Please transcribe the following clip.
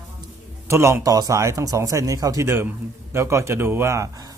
ทดลองต่อสายทั้งสองเส้นนี้เข้าที่เดิม แล้วก็จะดูว่า